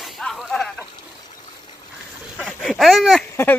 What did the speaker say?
Amen.